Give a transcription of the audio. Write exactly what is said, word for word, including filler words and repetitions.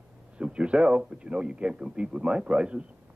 Suit yourself, but you know you can't compete with my prices.